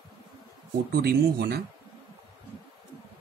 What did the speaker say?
O2 remove होना।